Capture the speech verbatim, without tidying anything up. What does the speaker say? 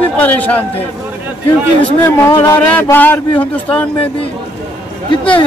भी परेशान थे, क्योंकि इसमें माल आ रहा है बाहर भी, हिंदुस्तान में भी कितने।